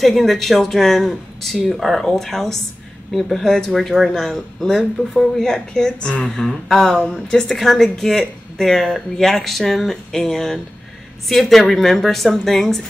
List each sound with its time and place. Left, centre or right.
0.0 s speech: centre
3.7 s speech: centre; by 6.2 s left
6.2 s speech: centre
7.0 s speech: centre
7.4 s speech: centre